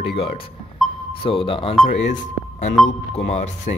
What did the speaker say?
Guards. So the answer is Anup Kumar Singh.